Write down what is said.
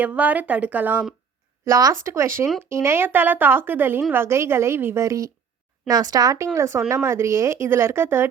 எவ்வாறு தடுக்கலாம்? Last question, இணையதள தாக்குதலின் வகைகளை விவரி. நான் ஸ்டார்டிங்கில் சொன்ன மாதிரியே இதில் இருக்க.